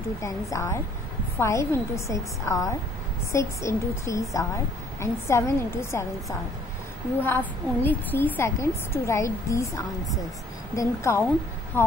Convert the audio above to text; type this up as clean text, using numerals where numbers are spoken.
Into 10s are, 5 into 6 are, 6 into 3s are, and 7 into 7s are. You have only 3 seconds to write these answers. Then count how